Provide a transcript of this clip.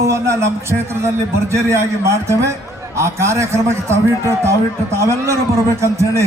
ನಮ್ಮ ಕ್ಷೇತ್ರದಲ್ಲಿ ಭರ್ಜರಿಯಾಗಿ ಮಾಡ್ತೇವೆ. ಆ ಕಾರ್ಯಕ್ರಮಕ್ಕೆ ತಾವಿಟ್ಟು ತಾವೆಲ್ಲರೂ ಬರ್ಬೇಕಂತ ಹೇಳಿ.